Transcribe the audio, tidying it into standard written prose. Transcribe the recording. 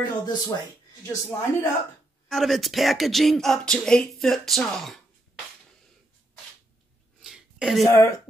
Go this way. You just line it up out of its packaging up to 8 feet tall. And are